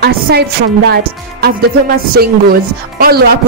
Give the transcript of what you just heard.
Aside from that, as the famous saying goes, all work.